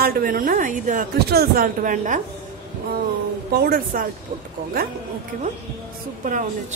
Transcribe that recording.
Salt வேணும்னா இது crystal salt வேண்டாம், பவுடர் சால்ட் போட்டுக்கோங்க. ஓகேவா? சூப்பராக வந்துச்சு.